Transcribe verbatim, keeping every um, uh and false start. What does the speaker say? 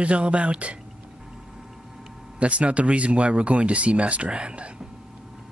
Is all about. That's not the reason why we're going to see Master Hand.